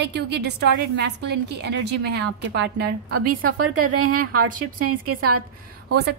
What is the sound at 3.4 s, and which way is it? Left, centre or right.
A woman's voice, right.